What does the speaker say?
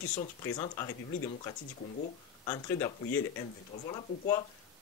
Qui sont présentes en République démocratique du Congo en train d'appuyer les M23. Voilà pourquoi.